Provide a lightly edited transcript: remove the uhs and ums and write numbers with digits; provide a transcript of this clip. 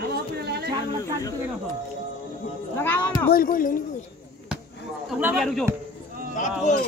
गोल गोल गोल। रुक जाओ।